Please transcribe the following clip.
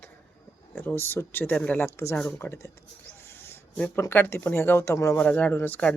रोज स्वच्छ त्यांना लागतं, झाडून काढतात. मी पण काढते, पण ह्या गवतामुळं मला झाडूनच काढ.